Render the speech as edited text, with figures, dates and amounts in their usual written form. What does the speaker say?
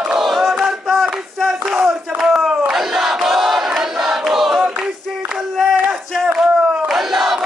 तो डरता किससे जोर से बोल, हल्ला बोल हल्ला बोल। तो किसी तुल्ले अच्छे बोल। हल्ला।